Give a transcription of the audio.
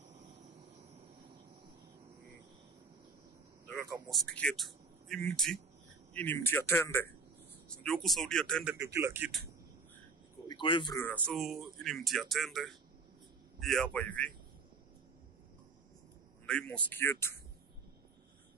Nataka ka mosque yetu. Hii mti, hii ni mti ya tende. Unajua huku Saudia tende ndio kila kitu. Iko everywhere. So hii ni mti ya tende. Hii hapa hivi. Ndio hii mosque yetu.